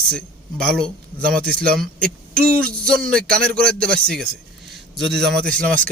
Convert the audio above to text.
ভালো, জামাত ইসলাম একটুর জন্য কানের গোড়ায় দিয়ে বাঁচিয়ে গেছে। যদি জামাত ইসলাম আজকে